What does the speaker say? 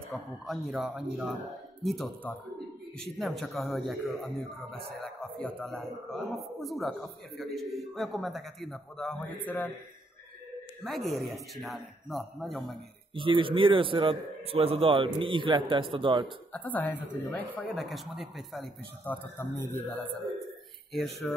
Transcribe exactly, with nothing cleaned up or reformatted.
Kapuk, annyira, annyira nyitottak. És itt nem csak a hölgyekről, a nőkről beszélek, a fiatal lányokról, hanem az urak, a férfiak is olyan kommenteket írnak oda, hogy egyszerűen megéri ezt csinálni. Na, nagyon megéri. És végül is miről szól, a, szól ez a dal? Mi ihlette ezt a dalt? Hát az a helyzet, hogy a Megfa érdekes mód épp egy fellépésre tartottam négy évvel ezelőtt. És